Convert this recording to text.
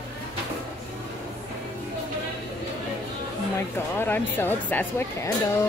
Oh my god, I'm so obsessed with candles.